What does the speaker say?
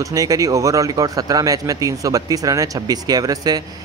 कुछ नहीं करी। Overall record 17 match में 332 रन है 26 के एवरेज से।